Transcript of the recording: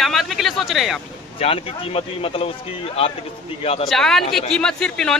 आम आदमी के लिए सोच रहे हैं आप। जान की कीमत भी मतलब उसकी आर्थिक स्थिति के आधार पर। जान की कीमत सिर्फ इन्होंने।